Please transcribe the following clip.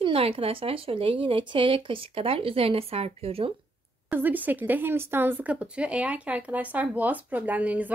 Şimdi arkadaşlar şöyle yine çeyrek kaşık kadar üzerine serpiyorum. Hızlı bir şekilde hem iştahınızı kapatıyor. Eğer ki arkadaşlar boğaz problemleriniz